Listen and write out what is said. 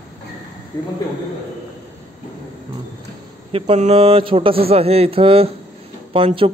हे पण छोटंसंच आहे. इथं पांचो.